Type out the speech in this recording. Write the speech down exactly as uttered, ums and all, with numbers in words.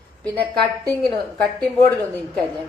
പിന്നെ കട്ടിങ്ങിന് കട്ടിംഗ് ബോർഡിലൊന്നും എനിക്ക് അരിയാൻ.